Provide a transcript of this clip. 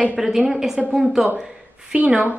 Pero tienen ese punto fino.